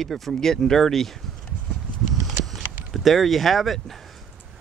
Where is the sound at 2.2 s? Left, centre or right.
Centre.